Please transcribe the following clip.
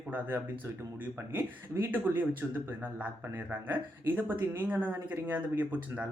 கூடாது அப்படின்னு சொல்லிட்டு முடிவு பண்ணி வீட்டுக்குள்ளேயே வச்சு வந்து பார்த்தீங்கன்னா லாக் பண்ணிடுறாங்க. இதை பற்றி நீங்கள் என்ன நினைக்கிறீங்க? அந்த வீடியோ பிடிச்சிருந்தா.